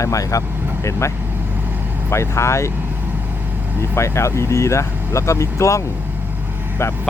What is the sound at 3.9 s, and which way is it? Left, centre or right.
Speech, left.